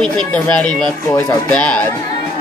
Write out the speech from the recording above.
We think the Rowdyruff Boys are bad.